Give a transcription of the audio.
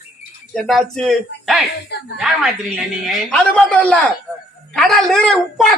என்னாச்சு? ஏய், ஏமாத்துறீங்களா நீங்க? அது மட்டும் இல்ல, கடல் நீரை உப்பா.